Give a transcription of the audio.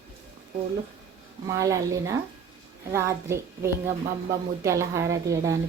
పూలు మాల అల్లిన రాత్రి వెంగమాంబ ముత్యాల హారతి తీయడానికి.